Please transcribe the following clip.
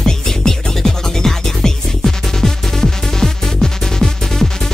Face.